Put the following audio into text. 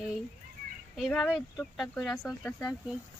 এইভাবে টুকটাক করে চলতেছে আর কি।